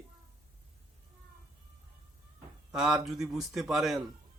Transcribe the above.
আর যদি বুঝতে পারেন।